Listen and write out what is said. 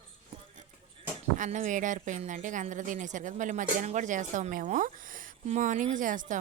అన్నం వేడారిపోయిందంటే ఇక అందరూ తినేసారు కదా. మళ్ళీ మధ్యాహ్నం కూడా చేస్తాము మేము, మార్నింగ్ చేస్తాము.